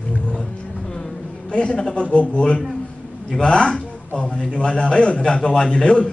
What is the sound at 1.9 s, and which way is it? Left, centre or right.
Speech, left.